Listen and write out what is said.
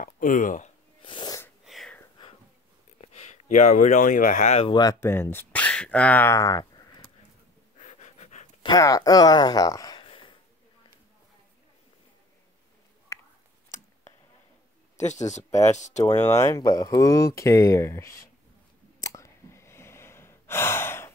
Ugh. Yeah, we don't even have weapons. Ah. Ah. This is a bad storyline, but who cares?